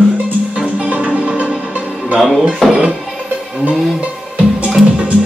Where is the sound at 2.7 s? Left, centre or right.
Centre.